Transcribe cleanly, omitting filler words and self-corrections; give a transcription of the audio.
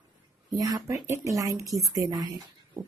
यहाँ पर एक लाइन खींच देना है।